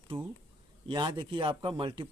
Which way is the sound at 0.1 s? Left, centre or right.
Centre.